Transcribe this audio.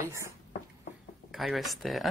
Caio est.